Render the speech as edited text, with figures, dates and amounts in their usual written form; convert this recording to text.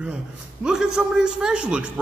Look at some of these facial expressions.